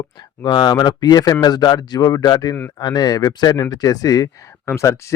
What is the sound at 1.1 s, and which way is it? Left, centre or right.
Speech, left.